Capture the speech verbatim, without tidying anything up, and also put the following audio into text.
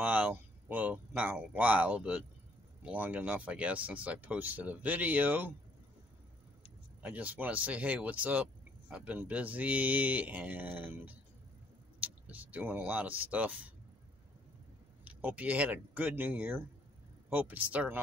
While. Well, not a while, but long enough, I guess, since I posted a video. I just want to say, hey, what's up? I've been busy and just doing a lot of stuff. Hope you had a good new year. Hope it's starting